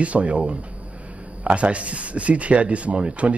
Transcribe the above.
This on your own. As I sit here this morning, 20.